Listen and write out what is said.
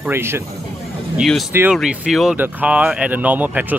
Operation. You still refuel the car at a normal petrol